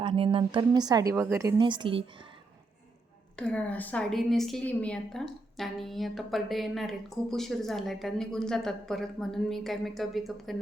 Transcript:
आणि नंतर मी साडी वगैरे नेसली. तर साडी नेसली मी आता आणि आता परडे येणार आहेत, खूप उशीर झाला आहे, त्या निघून जातात परत, म्हणून मी काय मेकअप बिकअप.